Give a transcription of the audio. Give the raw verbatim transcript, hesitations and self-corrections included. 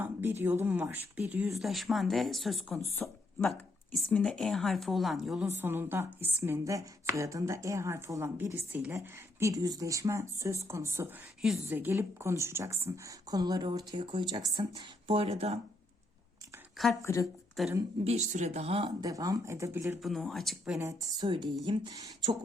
Bir yolun var. Bir yüzleşmen de söz konusu. Bak, isminde E harfi olan, yolun sonunda isminde soyadında E harfi olan birisiyle bir yüzleşme söz konusu. Yüz yüze gelip konuşacaksın. Konuları ortaya koyacaksın. Bu arada kalp kırıklıkların bir süre daha devam edebilir. Bunu açık ve net söyleyeyim. Çok